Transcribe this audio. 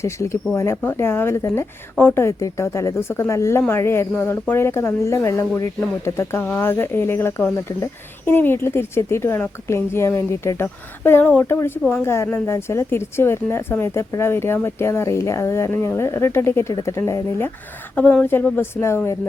സ്റ്റേഷനിലേക്ക് പോകാൻ. അപ്പോൾ രാവിലെ തന്നെ ഓട്ടോ എത്തിയിട്ടോ. തലേദിവസമൊക്കെ നല്ല മഴയായിരുന്നു. അതുകൊണ്ട് പുഴയിലൊക്കെ നല്ല വെള്ളം കൂടിയിട്ടുണ്ട്. മുറ്റത്തൊക്കെ ആകെ ഇലകളൊക്കെ വന്നിട്ടുണ്ട്. ഇനി വീട്ടിൽ തിരിച്ചെത്തിയിട്ട് വേണം ഒക്കെ ക്ലീൻ ചെയ്യാൻ വേണ്ടിയിട്ട് കേട്ടോ. അപ്പോൾ ഞങ്ങൾ ഓട്ടോ പിടിച്ച് പോകാൻ കാരണം എന്താണെന്ന് വെച്ചാൽ തിരിച്ച് വരുന്ന സമയത്ത് എപ്പോഴാണ് വരാൻ പറ്റുകയെന്ന് അറിയില്ല. അത് കാരണം ഞങ്ങൾ റിട്ടേൺ ടിക്കറ്റ് എടുത്തിട്ടുണ്ടായിരുന്നില്ല. അപ്പോൾ നമ്മൾ ചിലപ്പോൾ ബസ്സിനാകും വരുന്നത്.